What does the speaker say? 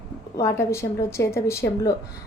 వాటా విషయంలో, చేత విషయంలో.